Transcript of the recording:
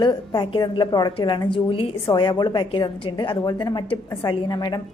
Pack ചെയ്ത് തന്നിട്ടുള്ള പ്രോഡക്റ്റുകളാണ്. Julie soya ball pack ചെയ്ത് തന്നിട്ടുണ്ട്. അതുപോലെ തന്നെ മറ്റ് സലീന മേഡം.